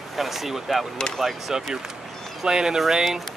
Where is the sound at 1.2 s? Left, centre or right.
Centre.